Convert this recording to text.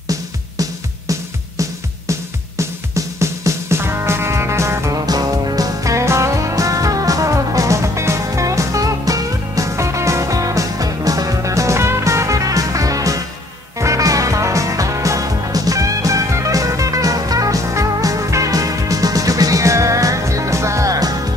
Too many irons in the fire.